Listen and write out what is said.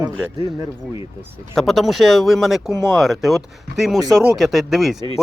Блядь? Завжди нервуєтеся. Та тому що ви мене кумарите. От ти мусорок, я те дивись. Дивіться.